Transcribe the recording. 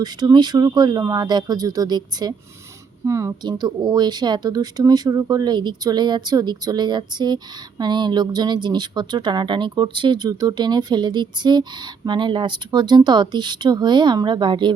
দুষ্টুমি শুরু করলো, মা দেখো জুতো দেখছে। কিন্তু ও এসে এত দুষ্টুমি শুরু করলো, এদিক চলে যাচ্ছে ওদিক চলে যাচ্ছে, মানে লোকজনের জিনিসপত্র টানাটানি করছে, জুতো টেনে ফেলে দিচ্ছে, মানে লাস্ট পর্যন্ত অতিষ্ঠ হয়ে আমরা বাইরে।